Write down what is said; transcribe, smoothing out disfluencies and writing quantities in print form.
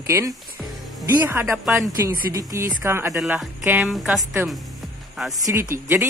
Mungkin di hadapan King CDT sekarang adalah Camp Custom CDT. Jadi